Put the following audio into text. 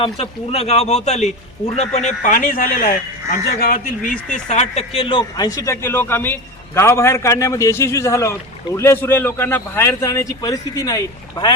आमचं पूर्ण गाव भोवताली पूर्णपणे पाणी झालेलं आहे. आमच्या गावातील 20 ते 60% लोक, 80% लोक आम्ही गावाबाहेर काढण्यामध्ये यशस्वी झालो आहोत. उरले सुरले लोकांना बाहेर जाण्याची परिस्थिती नाही. बाहेर.